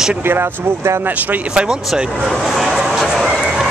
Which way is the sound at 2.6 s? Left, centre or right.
Centre.